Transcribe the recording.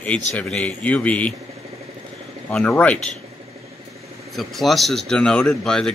878UV on the right. The plus is denoted by the